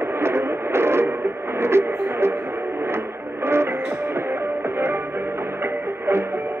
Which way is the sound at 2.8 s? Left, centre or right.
Right.